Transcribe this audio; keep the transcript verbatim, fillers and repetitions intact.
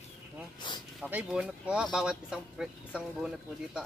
Okay, bunot po. Bawat isang isang bunot po dito.